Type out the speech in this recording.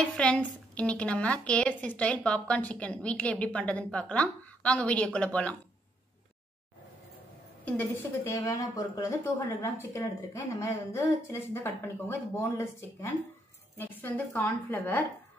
Friends, இன்றைக்கி நம்ம KFC style popcorn chicken வீட்டில் எப்படி பண்ணுறதுன்னு பார்க்கலாம். வாங்க வீடியோக்குள்ளே போகலாம். இந்த டிஷ்ஷுக்கு தேவையான பொருட்கள் வந்து 200 கிராம் சிக்கன் எடுத்திருக்கேன். இந்த மாதிரி வந்து சின்ன சின்னதாக கட் பண்ணிக்கோங்க. இது boneless chicken. Next வந்து கார்ன்ஃப்ளவர்.